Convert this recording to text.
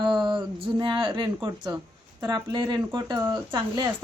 जुन्या रेनकोटचं. तर आपले रेनकोट चांगले असतात.